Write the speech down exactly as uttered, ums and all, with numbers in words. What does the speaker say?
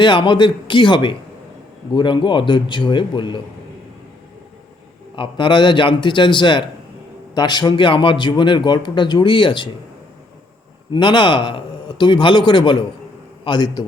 আমাদের কি হবে? গৌরাঙ্গ অধৈর্য হয়ে বলল। আপনারা যা জানতে চান স্যার, তার সঙ্গে আমার জীবনের গল্পটা জড়িয়ে আছে। না না, তুমি ভালো করে বলো, আদিত্য।